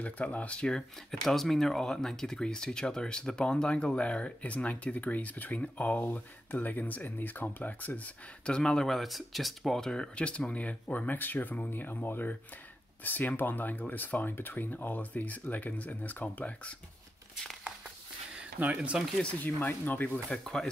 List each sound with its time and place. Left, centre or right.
0.0 s speech: left
18.6 s speech: right
19.4 s speech: left
20.2 s speech: centre